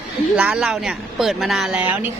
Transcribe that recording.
ร้านเราเนี่ยเปิดมานานแล้วนี่